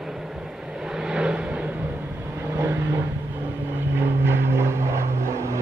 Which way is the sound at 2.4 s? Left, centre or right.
Right.